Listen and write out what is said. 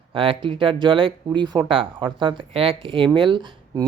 1 litre জলে 20 ফোঁটা অর্থাৎ 1 ml।